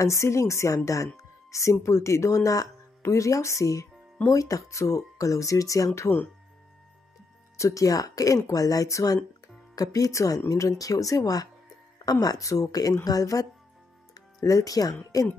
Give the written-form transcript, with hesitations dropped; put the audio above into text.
An ceiling siam dan simple tih dawna pui riau si mawi tak chu ka lo zir chiang thung. Chutia ka en kual lai chuan ka pi chuan min rawn kheuh zeuh a, amah chu ka en nghal vat. Lalthiang en.